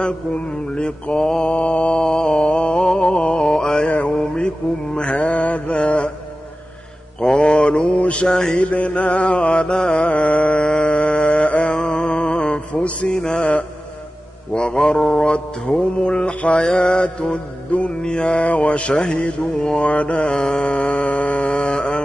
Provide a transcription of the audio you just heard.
لِقَاءَ يَوْمِكُمْ هَٰذَا ۖ؟ قَالُوا شَهِدْنَا عَلَىٰ أَنفُسِنَا وَغَرَّتْهُمُ الْحَيَاةُ الدُّنْيَا وَشَهِدُوا عَلَىٰ.